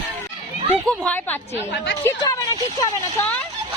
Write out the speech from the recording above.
কুকু ভয় পাচ্ছে। কিচ্ছু হবে না, কিচ্ছু হবে না, চল।